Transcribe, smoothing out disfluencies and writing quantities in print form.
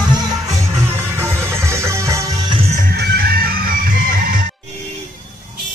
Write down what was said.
(no speech)